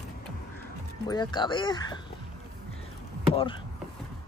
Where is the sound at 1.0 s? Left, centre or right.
Centre.